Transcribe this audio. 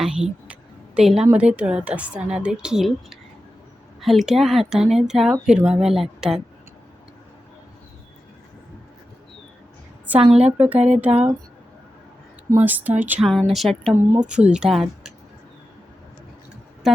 नाहीत. तेलामध्ये तळत असताना देखील हलक्या हाताने त्या फिरवाव्या लागतात. चांगल्या प्रकारे त्या मस्त छान अशा टम्म फुलतात.